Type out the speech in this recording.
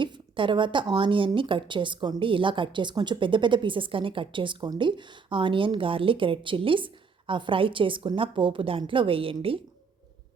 తర్వాత ఆనియన్ని కట్ చేసుకోండి. ఇలా కట్ చేసి కొంచెం పెద్ద పెద్ద పీసెస్ కానీ కట్ చేసుకోండి. Onion, garlic, red chillies ఆ ఫ్రై చేసుకున్న పోపు దాంట్లో వేయండి.